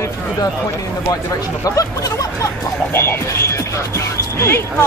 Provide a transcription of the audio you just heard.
If you could point me in the right direction of the...